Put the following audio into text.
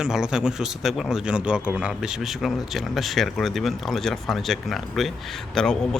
ভালো থাকবেন, সুস্থ থাকবেন, আমাদের জন্য দোয়া করবেন। আর বেশি বেশি করে আমাদের চ্যানেলটা শেয়ার করে দিবেন, তাহলে যারা ফার্নিচার কেনা আগ্রহী তারা অবশ্যই।